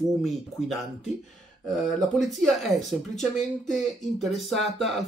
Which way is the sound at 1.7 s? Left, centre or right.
Centre.